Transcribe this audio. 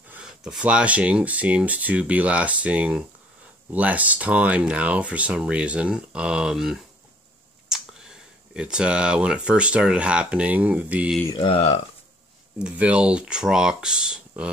The flashing seems to be lasting less time now for some reason. It's when it first started happening, the Viltrox